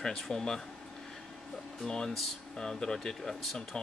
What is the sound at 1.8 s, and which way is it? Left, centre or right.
Speech, centre.